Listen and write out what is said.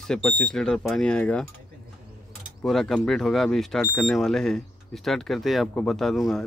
से 25 लीटर पानी आएगा, पूरा कंप्लीट होगा। अभी स्टार्ट करने वाले हैं, स्टार्ट करते ही आपको बता दूंगा।